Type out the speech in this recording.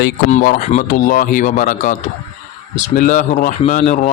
അലൈക്കും വറഹ്മത്തുള്ളാഹി വബറകാതുഹു. ബിസ്മില്ലാഹിർ റഹ്മാനിർ.